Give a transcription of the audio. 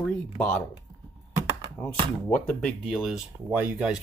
Bottle. I don't see what the big deal is, why you guys